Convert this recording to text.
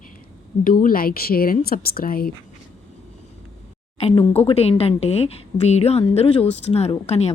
Do like, share and subscribe. And ఇంకొకటి ఏంటంటే, video అందరూ చూస్తున్నారు కానీ.